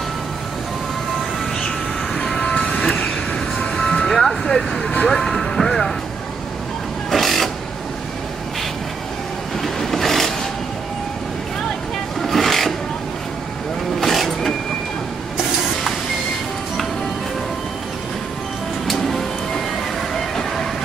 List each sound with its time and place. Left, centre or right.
2.1 s music: centre
2.4 s vehicle: centre
5.5 s music: centre
7.1 s vehicle: centre
9.6 s vehicle: centre
12.2 s filing: centre
13.9 s vehicle: centre
18.9 s music: centre